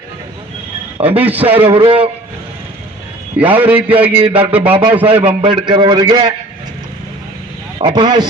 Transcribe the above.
ಅಮಿತ್ ಶಾ ರವರು ಯಾವ ರೀತಿಯಾಗಿ ಡಾಕ್ಟರ್ ಬಾಬಾ ಸಾಹೇಬ್ ಅಂಬೇಡ್ಕರ್ ಅವರಿಗೆ ಅಪಹಾಸ್ಯ.